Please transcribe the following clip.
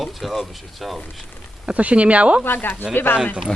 Chciałoby się, chciałoby się. A to się nie miało? Uwaga, Ja nie śpiewamy. pamiętam.